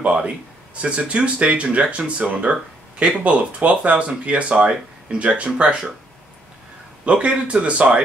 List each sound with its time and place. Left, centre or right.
0.0 s speech: centre
7.1 s speech: centre